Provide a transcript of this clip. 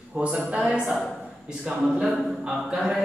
हो सकता है ऐसा? इसका मतलब आप कह रहे